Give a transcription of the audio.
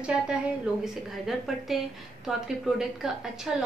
जाता है, लोग इसे घर घर पढ़ते हैं, तो आपके प्रोडक्ट का अच्छा।